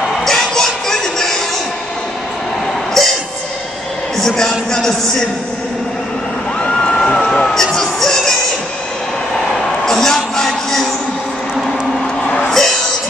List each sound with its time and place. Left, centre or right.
0.2 s music: centre
3.0 s music: centre
4.2 s a man's voice: centre
6.6 s a sound: left
7.2 s music: centre
9.8 s a sound: centre
12.4 s music: centre